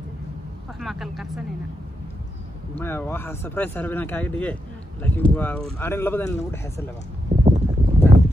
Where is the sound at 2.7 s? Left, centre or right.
Centre.